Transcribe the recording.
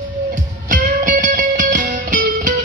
(no speech)